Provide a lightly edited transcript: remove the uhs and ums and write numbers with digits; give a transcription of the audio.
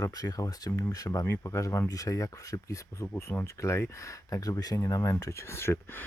Przyjechała z ciemnymi szybami. Pokażę Wam dzisiaj, jak w szybki sposób usunąć klej, tak żeby się nie namęczyć z szyb.